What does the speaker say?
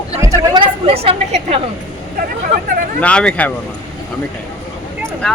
ছোটবেলা স্কুলের সামনে খেতাম। না, আমি খাইবো না, আমি খাই।